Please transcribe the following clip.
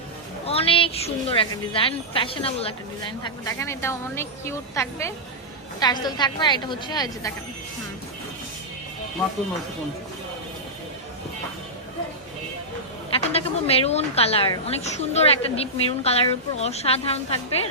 অনেক সুন্দর একটা ডিজাইন, ফ্যাশনেবল একটা ডিজাইন থাকবে। দেখেন এটা অনেক কিউট থাকবে, টার্সেল থাকবে। আর এটা হচ্ছে এই যে দেখেন, মাত্র 950। এখন দেখাবো মেরুন কালার, অনেক সুন্দর একটা ডিপ মেরুন কালারের উপর অসাধারণ থাকবে।